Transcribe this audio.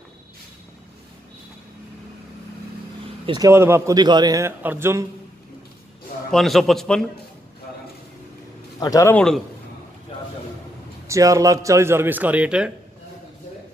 इसके बाद हम आपको दिखा रहे हैं अर्जुन 555 18 मॉडल, 4,40,000 इसका रेट है।